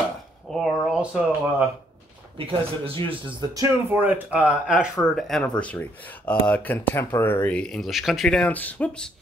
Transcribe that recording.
Or also, because it was used as the tune for it, Ashford Anniversary, contemporary English country dance. Whoops.